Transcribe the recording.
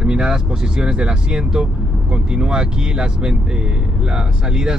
Determinadas posiciones del asiento. Continúa aquí las salidas.